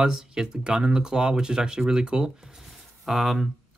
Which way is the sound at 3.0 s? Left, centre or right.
Centre.